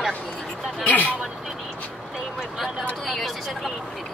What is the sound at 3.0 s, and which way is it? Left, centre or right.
Speech, centre.